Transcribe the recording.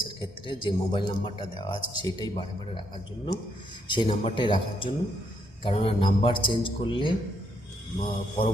ক্ষেত্রে যে মোবাইল নাম্বারটা দেওয়া আছে সেইটাই বারে বারে রাখার জন্য, সেই নাম্বারটাই রাখার জন্য, কেননা নাম্বার চেঞ্জ করলে।